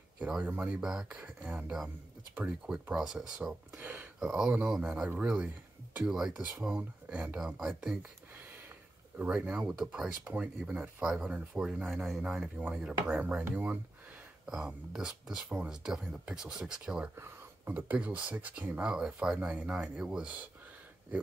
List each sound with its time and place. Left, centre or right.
0.6 s speech: centre
3.7 s speech: centre
4.2 s speech: centre
6.8 s speech: right
7.3 s speech: centre
9.2 s speech: centre
11.9 s speech: centre
12.2 s speech: centre
14.4 s speech: centre
17.1 s speech: right; by 20.3 s centre